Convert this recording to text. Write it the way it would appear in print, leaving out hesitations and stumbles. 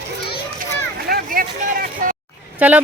ચલો.